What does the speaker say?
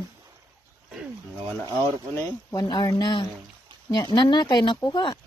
Mga 1 hour po ni. 1 hour na. Nya nana kay nakuha.